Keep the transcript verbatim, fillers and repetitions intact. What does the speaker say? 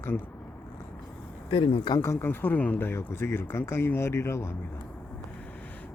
깡 때리면 깡깡깡 소리가 난다 해갖고 저기를 깡깡이 마을이라고 합니다.